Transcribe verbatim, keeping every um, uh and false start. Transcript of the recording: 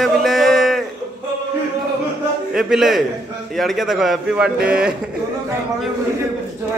ପିଲେ, ଏ ପିଲେ, ଇଆଡ଼କେ ଦେଖ, ହ୍ୟାପି ବାର୍ଥଡେ।